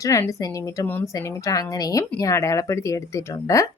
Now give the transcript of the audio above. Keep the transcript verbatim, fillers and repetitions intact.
രണ്ട് സെൻറ്റിമീറ്റർ, മൂന്ന് സെൻറ്റിമീറ്റർ അങ്ങനെയും ഞാൻ അടയാളപ്പെടുത്തി എടുത്തിട്ടുണ്ട്.